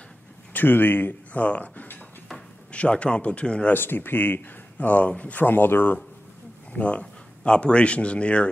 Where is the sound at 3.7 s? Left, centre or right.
Left.